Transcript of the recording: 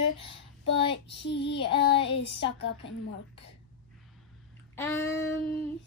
But he is stuck up in work.